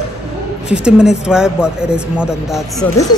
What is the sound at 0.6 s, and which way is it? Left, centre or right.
Speech, centre.